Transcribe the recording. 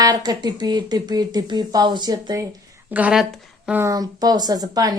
सारखं टिपी टिपी टिपी पाऊस येतोय घरात, पावसाचं पाणी.